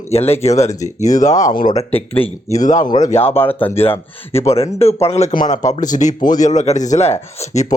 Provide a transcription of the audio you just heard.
எல்லைக்கு தான் இருந்துச்சு. இதுதான் அவங்களோட டெக்னிக், இதுதான் அவங்களோட வியாபார தந்திரம். இப்போ ரெண்டு படங்களுக்குமான பப்ளிசிட்டி போதிய அளவில் கிடச்சிச்சுல. இப்போ.